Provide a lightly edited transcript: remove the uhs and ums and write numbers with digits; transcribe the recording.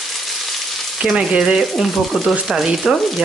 Que me quede un poco tostadito. Ya.